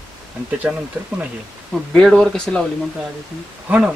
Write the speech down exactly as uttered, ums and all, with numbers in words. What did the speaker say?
आणि त्याच्यानंतर पुन्हा हे. मग बेडवर कशी लावली म्हणता आधी तुम्ही? हो ना.